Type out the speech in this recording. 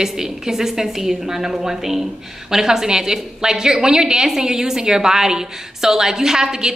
Consistency is my number one thing when it comes to dance. If like when you're dancing, you're using your body. So like you have to get